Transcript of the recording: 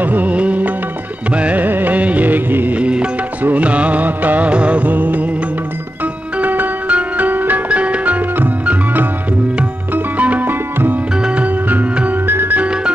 हूँ, मैं ये गीत सुनाता हूँ।